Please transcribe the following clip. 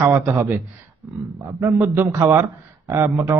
খাওয়াতে হবে। আপনার মধ্যম খাবার, মোটামুটি।